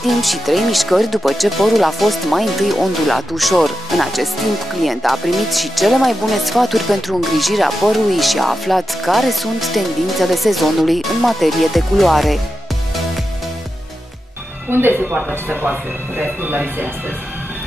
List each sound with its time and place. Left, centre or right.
0.0 s speech: centre
14.7 s speech: right
15.4 s speech: right